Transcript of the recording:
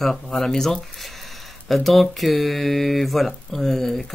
À la maison. Donc voilà.